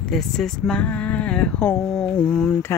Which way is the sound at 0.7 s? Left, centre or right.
Left.